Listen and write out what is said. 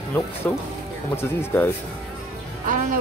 Milk soap? How much is these guys? I don't know.